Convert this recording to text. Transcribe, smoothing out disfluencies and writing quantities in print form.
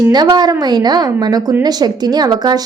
చిన్నవారమైనా మనకున్న శక్తిని అవకాశాన్ని.